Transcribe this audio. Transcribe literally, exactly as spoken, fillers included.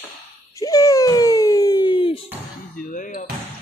Sheesh! Easy layup.